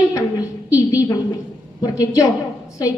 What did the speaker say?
Siéntanme y vívanme, porque yo soy.